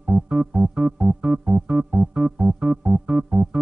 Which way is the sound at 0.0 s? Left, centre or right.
Centre.